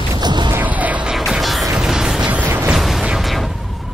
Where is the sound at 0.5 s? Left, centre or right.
Right.